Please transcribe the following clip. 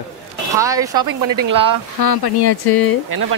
Hi, shopping பண்ணிட்டீங்களா? ஆ, பண்ணியாச்சு. என்ன?